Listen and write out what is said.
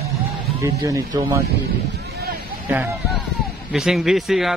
Video ni Jomar TV. Yan. Bising busy nga.